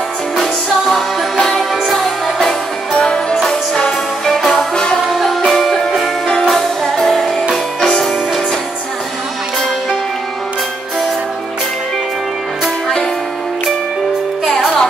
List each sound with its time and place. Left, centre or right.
0.4 s music: centre
2.9 s music: left
3.3 s music: centre
7.8 s music: centre
14.5 s music: centre